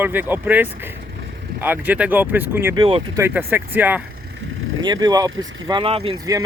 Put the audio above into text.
Oprysk, a gdzie tego oprysku nie było, tutaj ta sekcja nie była opryskiwana, więc wiemy,